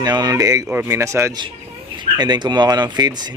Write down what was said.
Ng leeg or minassage. And then kumuha ka ng feeds.